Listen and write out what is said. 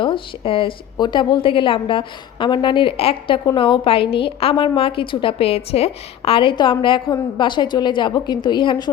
ওটা বলতে গেলে আমরা আমার নানির একটা কোনাও পাইনি, আমার মা কিছুটা পেয়েছে। আর এই তো আমরা এখন বাসায় চলে যাব, কিন্তু ইহান।